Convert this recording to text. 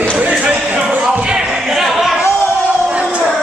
Take him out, please.